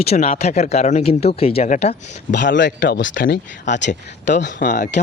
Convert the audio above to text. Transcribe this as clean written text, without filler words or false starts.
কিছু না থাকার কারণে কিন্তু এই জায়গাটা ভালো একটা অবস্থানে আছে। তো।